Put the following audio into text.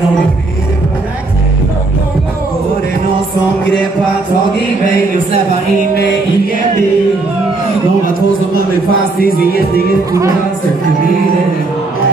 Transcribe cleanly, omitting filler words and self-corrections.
Och det är någon som greppar tag i mig och släpar in mig i en bil. De var två som höll mig fast tills vi äntligen tog rast efter bilen.